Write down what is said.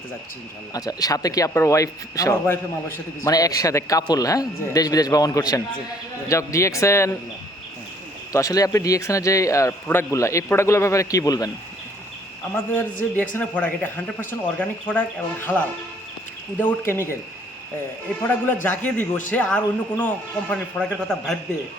যাচ্ছি ইনশাল্লাহ। আচ্ছা, সাথে কি আপনার ওয়াইফ? আমার ওয়াইফে মালয়েশিয়াতে মানে একসাথে কাপল, হ্যাঁ, দেশ বিদেশ ভ্রমণ করছেন। যাক, ডিএক্সএন তো আসলে আপনি ডিএক্সএনের যে প্রোডাক্টগুলো, এই প্রোডাক্টগুলোর ব্যাপারে কি বলবেন? আমাদের যে ডিএক্সএনের প্রোডাক্ট, এটা 100% অর্গানিক প্রোডাক্ট এবং হালাল, উইদাউট কেমিক্যাল। এই প্রোডাক্টগুলো যাকে দিব সে আর অন্য কোনো কোম্পানির প্রোডাক্টের কথা ভাববে।